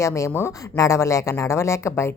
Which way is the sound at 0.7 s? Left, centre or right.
Left.